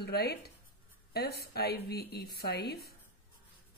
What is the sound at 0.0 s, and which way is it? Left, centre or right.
Speech, left.